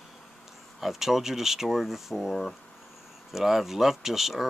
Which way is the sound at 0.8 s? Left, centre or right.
Centre.